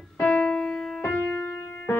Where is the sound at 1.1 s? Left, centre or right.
Left.